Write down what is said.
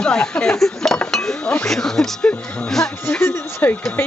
Like it. Oh god. Max isn't so great.